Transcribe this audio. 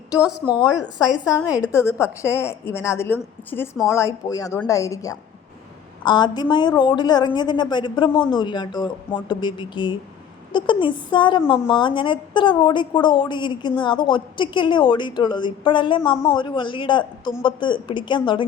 ഏറ്റവും സ്മോൾ സൈസാണ് എടുത്തത്, പക്ഷേ ഇവൻ അതിലും ഇച്ചിരി സ്മോളായി പോയി, അതുകൊണ്ടായിരിക്കാം. ആദ്യമായി റോഡിലിറങ്ങിയതിന്റെ പരിഭ്രമമൊന്നുമില്ല കേട്ടോ മോട്ടു ബേബിക്ക്. ഇതൊക്കെ നിസ്സാരം മമ്മ, ഞാൻ എത്ര റോഡിൽ കൂടെ ഓടിയിരിക്കുന്നു, അത് ഒറ്റയ്ക്കല്ലേ ഓടിയിട്ടുള്ളത്. ഇപ്പോഴല്ലേ മമ്മ ഒരു വള്ളിയുടെ തുമ്പത്ത് പിടിക്കാൻ തുടങ്ങി.